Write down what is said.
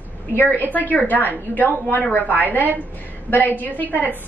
It's like you're done. You don't want to revive it, but I do think that it's